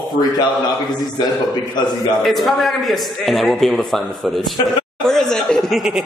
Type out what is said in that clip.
Freak out, not because he's dead, but because he got it. It's probably not gonna be a... And I won't be able to find the footage. Where is it?